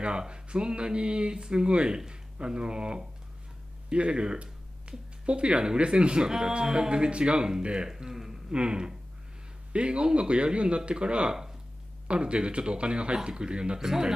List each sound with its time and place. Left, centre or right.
0.3 s speech: right
8.1 s a sound: centre
8.5 s speech: right
13.7 s speech: centre